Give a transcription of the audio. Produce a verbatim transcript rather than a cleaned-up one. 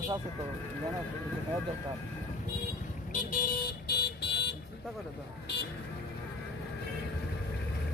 আছে তো, জ্ঞান আছে, নেওয়া দরকার, চিন্তা করে দাও।